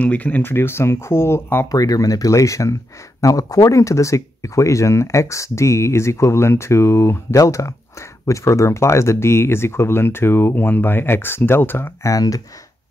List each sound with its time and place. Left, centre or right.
0.0 s speech: centre
1.7 s speech: left
12.0 s speech: left